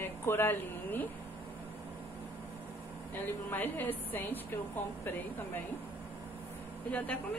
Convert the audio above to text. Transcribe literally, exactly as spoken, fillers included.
Coraline. É o livro mais recente que eu comprei também. Eu já até comecei.